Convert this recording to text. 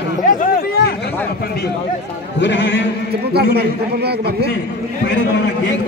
हो रहा है। उन्होंने अपने पैरों द्वारा गेंद।